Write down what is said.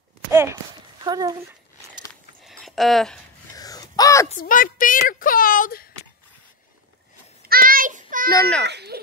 Hold on. Oh, it's my feet are cold. I No, no.